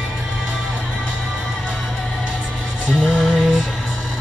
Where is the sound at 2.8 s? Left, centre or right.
Centre.